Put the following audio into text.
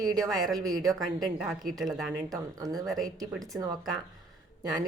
Video viral video കണ്ടുണ്ടാക്കിയിട്ടുള്ളതാണ് കേട്ടോ. ഒന്ന് variety പിടിച്ച് നോക്കാം. ഞാൻ.